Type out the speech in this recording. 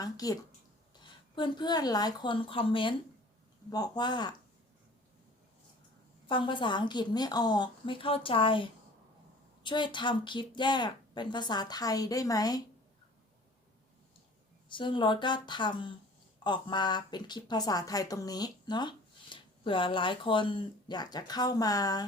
อังกฤษ เพื่อนๆหลายคนคอมเมนต์บอกว่า ฟังภาษาอังกฤษไม่ออกไม่เข้าใจ ช่วยทำคลิปแยกเป็นภาษาไทยได้ไหม ซึ่งรถก็ทำออกมาเป็นคลิปภาษาไทยตรงนี้เนาะเผื่อหลายคนอยากจะเข้ามา